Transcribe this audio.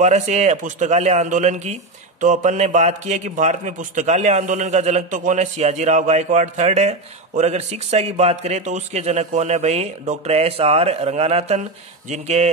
दोबारा से पुस्तकालय आंदोलन की, तो अपन ने बात की है कि भारत में पुस्तकालय आंदोलन का जनक तो कौन है? सियाजीराव गायकवाड़ थर्ड है। और अगर शिक्षा की बात करें तो उसके जनक कौन है भाई? Doctor SR Ranganathan, जिनके